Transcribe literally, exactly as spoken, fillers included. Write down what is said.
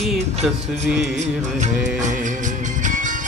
तस्वीर है।